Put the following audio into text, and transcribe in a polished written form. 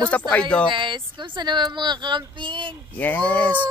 Kumusta po kayo, Doc? Guys? Kumusta naman mga camping? Yes.